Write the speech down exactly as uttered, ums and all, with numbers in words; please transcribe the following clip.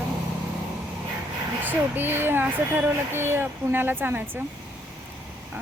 शेवटी असं ठरवलं की पुण्यालाच आणायचं.